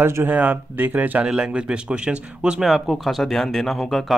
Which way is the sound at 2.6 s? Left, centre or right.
Centre.